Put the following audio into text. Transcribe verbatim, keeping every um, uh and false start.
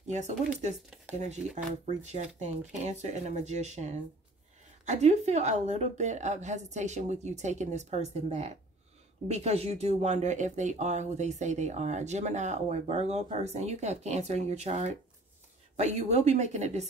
Yeah, so what is this energy of rejecting Cancer and the Magician? I do feel a little bit of hesitation with you taking this person back because you do wonder if they are who they say they are. A Gemini or a Virgo person. You can have Cancer in your chart, but you will be making a decision.